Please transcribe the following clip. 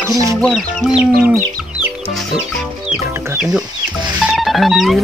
Keluar. Yuk, kita dekatkan yuk. Kita ambil.